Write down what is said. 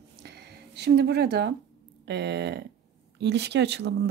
Şimdi burada ilişki açılımında